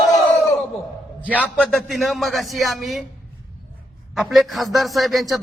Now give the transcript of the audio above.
ज्या पद्धतीनं मगाशी आम्ही आपले खासदार साहेब यांच्या.